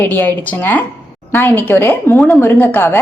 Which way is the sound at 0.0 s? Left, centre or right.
Left.